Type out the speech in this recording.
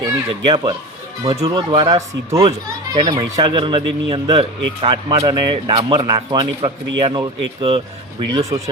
તેની જગ્યા પર મજૂરો દ્વારા સીધો જ તેને મહીસાગર નદીની અંદર એક કાટમાળ અને ડામર નાખવાની પ્રક્રિયાનો એક વિડીયો સોશિયલ